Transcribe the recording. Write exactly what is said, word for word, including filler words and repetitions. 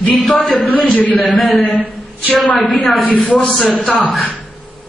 Din toate plângerile mele, cel mai bine ar fi fost să tac.